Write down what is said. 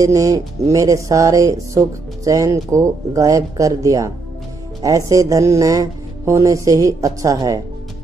ने मेरे सारे सुख चैन को गायब कर दिया। ऐसे धन न होने से ही अच्छा है।